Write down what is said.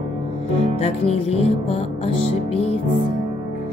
Так нелепо ошибиться.